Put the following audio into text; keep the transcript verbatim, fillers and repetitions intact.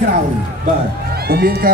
ក្រោយបាទបើមានការ។